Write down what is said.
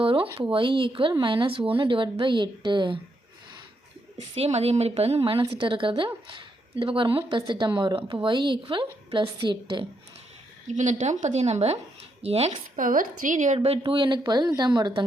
வரும். இப்போ Y equal minus 1 divide by 8. Same அதே மாதிரி பாருங்கள், மைனஸ் 8 இருக்கிறது இந்த பக்கம் வரும்போது ப்ளஸ் 8 வரும். இப்போ Y equal plus 8. இப்போ இந்த டேர்ம் பார்த்தீங்கன்னா நம்ம x power 3 divide by 2 என்னுக்கு பதில் இந்த டேர்ம் எடுத்தாங்க.